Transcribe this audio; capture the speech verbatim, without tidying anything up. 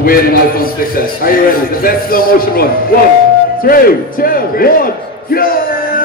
Win an iPhone six S. Are you ready? The best slow motion run. One, Three, two, one, go!